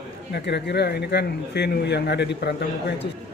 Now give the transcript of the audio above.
Nah, kira-kira ini kan venue yang ada di Perantamuka itu.